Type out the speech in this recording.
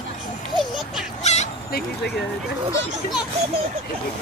Look, he's looking at it.